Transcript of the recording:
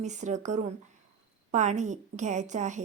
मिश्र करून पाणी घ्यायचं आहे.